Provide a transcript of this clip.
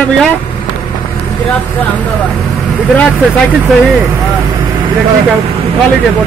भैया? गुजरात से अहमदाबाद। गुजरात से साइकिल से ही? ठीक है, उठा लीजिए।